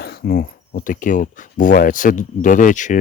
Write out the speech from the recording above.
Ну, отаке от буває. Це, до речі,